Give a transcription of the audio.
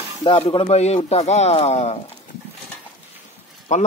இந்த அப்படி கொண்டு போய் விட்டாக்கா பள்ளம்.